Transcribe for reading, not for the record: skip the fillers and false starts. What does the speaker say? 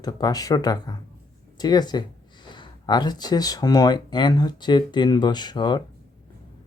তো 500 টাকা, ঠিক আছে। আর হচ্ছে সময় এন হচ্ছে 3 বছর।